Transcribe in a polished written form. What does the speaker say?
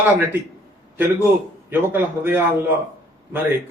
నటి, తెలుగు యువకుల హృదయాల్లో మరి.